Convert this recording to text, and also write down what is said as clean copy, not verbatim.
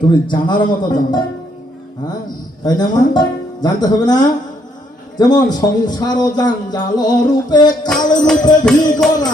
তুমি জানার মতো জানো। হ্যাঁ, তাই না মা? জানতে হবে না? যেমন সংসার জাঞ্জাল রূপে কাল রূপে ভিগরা।